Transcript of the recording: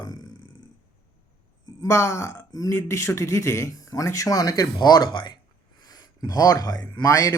বা নির্দিষ্ট তিথিতে অনেক সময় অনেকের ভর হয়, মায়ের।